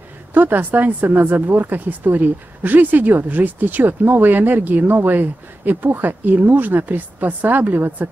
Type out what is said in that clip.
Тот останется на задворках истории. Жизнь идет, жизнь течет, новые энергии, новая эпоха, и нужно приспосабливаться.